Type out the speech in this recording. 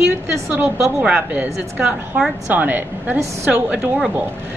Cute this little bubble wrap is. It's got hearts on it. That is so adorable.